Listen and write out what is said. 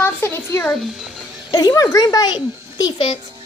Thompson, if you want Green Bay defense,